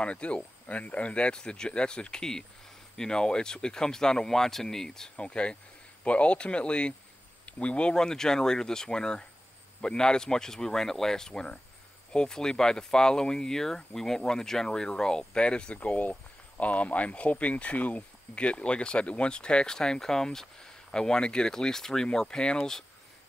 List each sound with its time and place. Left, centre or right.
0.0 s speech: centre